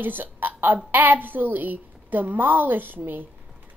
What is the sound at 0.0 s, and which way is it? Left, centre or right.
A woman's voice, right.